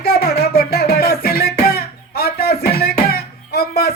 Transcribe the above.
மனம் கொண்டவள. சிலுக்க ஆத்தா சிலுக்க அம்மா.